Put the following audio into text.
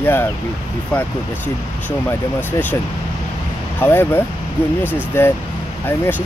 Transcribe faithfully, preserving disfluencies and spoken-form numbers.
Yeah, before I could actually show my demonstration. However, good news is that I managed.